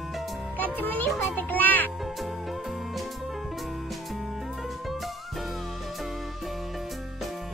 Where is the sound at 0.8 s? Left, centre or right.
Left.